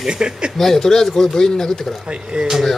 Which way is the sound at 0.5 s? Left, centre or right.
Centre.